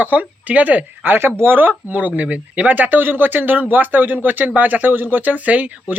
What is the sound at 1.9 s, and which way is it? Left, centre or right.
Speech, right.